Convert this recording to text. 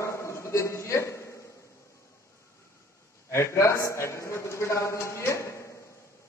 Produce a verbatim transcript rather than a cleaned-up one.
कुछ भी दे दीजिए। एड्रेस, एड्रेस में कुछ भी डाल दीजिए।